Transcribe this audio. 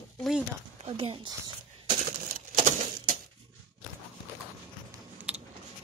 Lean up against.